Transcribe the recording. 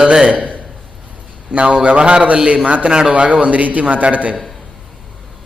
ಅದೇ ನಾವು ವ್ಯವಹಾರದಲ್ಲಿ ಮಾತನಾಡುವಾಗ ಒಂದು ರೀತಿ ಮಾತಾಡ್ತೇವೆ.